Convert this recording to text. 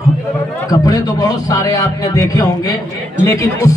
कपड़े तो बहुत सारे आपने देखे होंगे, लेकिन उस।